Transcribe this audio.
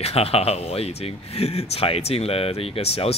哈哈，我已经踩进了这一个小。